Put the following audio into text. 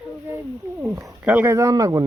কালকে যাও না।